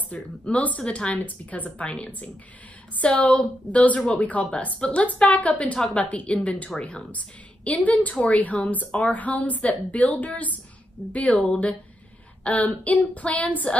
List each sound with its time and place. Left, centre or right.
0.1 s a woman's voice: left
1.1 s a woman's voice: left